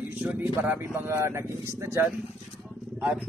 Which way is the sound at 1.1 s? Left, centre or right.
Right.